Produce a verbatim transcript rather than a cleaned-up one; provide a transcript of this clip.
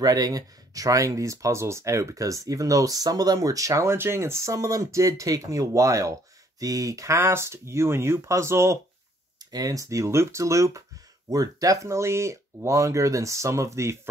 Regretting trying these puzzles out, because even though some of them were challenging and some of them did take me a while, the cast U and U puzzle and the loop-de-loop were definitely longer than some of the